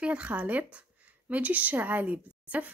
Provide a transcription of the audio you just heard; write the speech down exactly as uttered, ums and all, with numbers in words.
فيه الخليط، ما يجيش عالي بزاف.